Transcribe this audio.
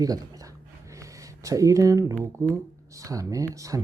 됩니다. 자, 1은 로그 3의 3.